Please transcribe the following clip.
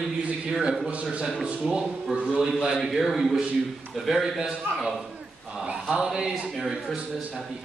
Music here at Worcester Central School. We're really glad you're here. We wish you the very best of holidays. Merry Christmas, Happy